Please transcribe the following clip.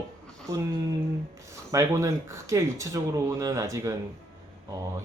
뿐 말고는 크게 육체적으로는 아직은.